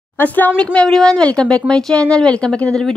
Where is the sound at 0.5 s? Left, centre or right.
Centre.